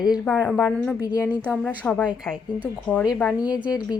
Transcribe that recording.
বাইরের বানানো বিরিয়ানি তো আমরা সবাই খাই, কিন্তু ঘরে বানিয়ে যে।